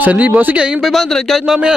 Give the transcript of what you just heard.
1,000. Sige, yung 500 kahit mamaya.